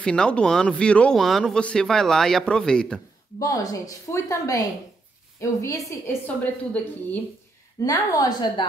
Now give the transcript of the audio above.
Final do ano, virou o ano, você vai lá e aproveita. Bom, gente, fui também. Eu vi esse sobretudo aqui na loja da